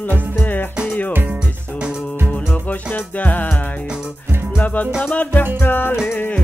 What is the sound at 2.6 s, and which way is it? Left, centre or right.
Music, left.